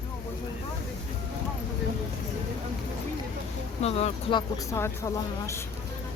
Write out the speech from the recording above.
Burada da kulaklık saat falan var.